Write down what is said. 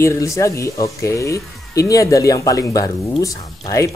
Rilis lagi, oke. Ini adalah yang paling baru sampai.